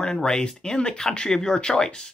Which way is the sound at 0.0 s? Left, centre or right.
Left.